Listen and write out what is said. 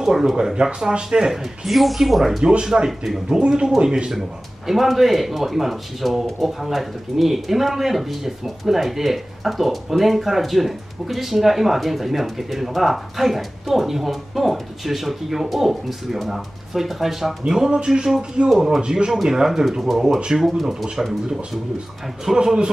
ころから逆算して、企業規模なり業種なりっていうのはどういうところをイメージしてるのか。 M&A の今の市場を考えたときに、 M&A のビジネスも国内であと5年から10年、僕自身が今現在夢を向けているのが、海外と日本の中小企業を結ぶような、そういった会社。日本の中小企業の事業承継に悩んでるところを中国の投資家に売るとかそういうことですか。はい。それはそれで。